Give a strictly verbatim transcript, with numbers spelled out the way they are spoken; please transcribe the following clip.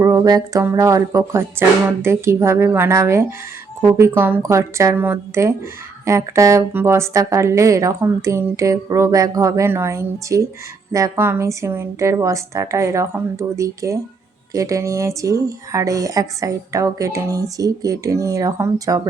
Grow bag তোমরা অল্প খরচার মধ্যে কিভাবে বানাবে, খুবই কম খরচার মধ্যে। একটা বস্তা কাটলে এরকম তিনটে গ্রো ব্যাগ হবে নয় ইঞ্চি। দেখো আমি সিমেন্টের বস্তাটা এরকম দুদিকে কেটে নিয়েছি, আর এই এক সাইডটাও কেটে নিয়েছি। কেটে নিয়ে এরকম চপড়া।